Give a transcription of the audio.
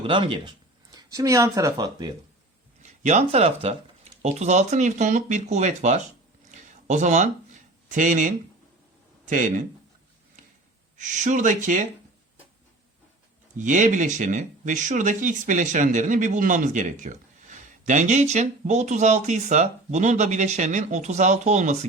Kilogram gelir. Şimdi yan tarafa atlayalım. Yan tarafta 36 Newton'luk bir kuvvet var. O zaman T'nin şuradaki Y bileşeni ve şuradaki X bileşenlerini bir bulmamız gerekiyor. Denge için bu 36 ise bunun da bileşeninin 36 olması.